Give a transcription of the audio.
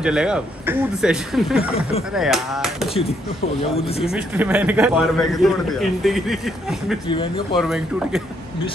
चलेगा ऊद सेशन। अरे यार हो गया ऊद। मिस्ट्री मैन का पावर बैंक तोड़ दिया। इंटीग्री मिस्ट्री मैन का पावर बैंक टूट गया।